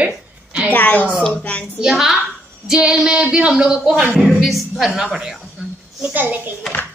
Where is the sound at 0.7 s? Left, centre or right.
Left.